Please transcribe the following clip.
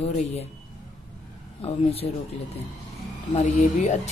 हो रही है। अब हम इसे रोक लेते हैं। हमारी ये भी अच्छी।